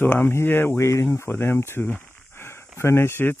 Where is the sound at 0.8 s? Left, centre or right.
Left.